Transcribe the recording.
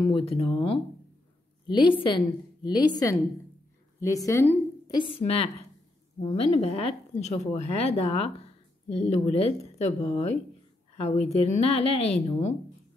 ودنو. Listen, listen, listen، اسمع. ومن بعد نشوفوا هذا الولد، the boy، هاو يديرنا على عينو.